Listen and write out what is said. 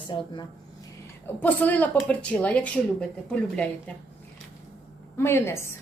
Одна. Посолила, поперчила, якщо любите, полюбляєте. Майонез.